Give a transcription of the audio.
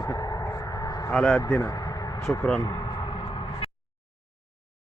على قدنا. شكرا.